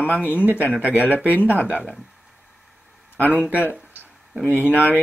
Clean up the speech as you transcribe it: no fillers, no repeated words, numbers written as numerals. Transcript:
තමන් ඉන්න තැනට ගැලපෙන්න හදාගන්න. අනුන්ට මේ හිනා.